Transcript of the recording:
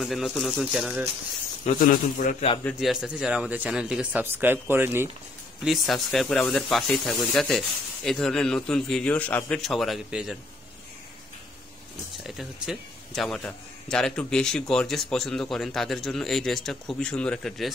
আমাদের নতুন নতুন চ্যানেলের নতুন নতুন প্রোডাক্টের আপডেট দিয়ে আসতেছে। যারা আমাদের চ্যানেলটিকে সাবস্ক্রাইব করেননি, প্লিজ সাবস্ক্রাইব করে আমাদের পাশেই থাকবেন, যাতে এই ধরনের নতুন ভিডিওস আপডেট সবার আগে পেয়ে যান। আচ্ছা, এটা হচ্ছে জামাটা। যারা একটু বেশি গর্জেস পছন্দ করেন তাদের জন্য এই ড্রেসটা খুবই সুন্দর একটা ড্রেস।